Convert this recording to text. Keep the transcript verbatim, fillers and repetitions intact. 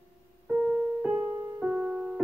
(no speech)